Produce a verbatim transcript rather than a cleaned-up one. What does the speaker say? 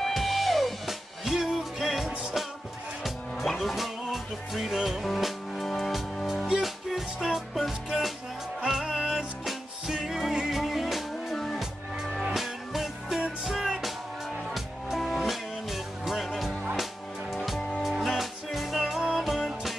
You can't stop on the road to freedom. You can't stop us 'cause our eyes can see. Men with insight, men in granite, knights in armor.